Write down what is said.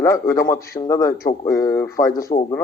Ödem atışında da çok faydası olduğunu.